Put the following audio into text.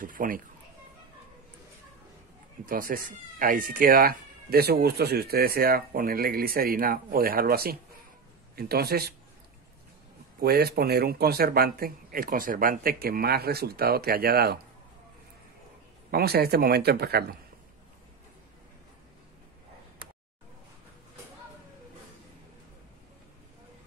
Sulfónico. Entonces ahí sí queda de su gusto si usted desea ponerle glicerina o dejarlo así. Entonces puedes poner un conservante, el conservante que más resultado te haya dado. Vamos en este momento a empacarlo.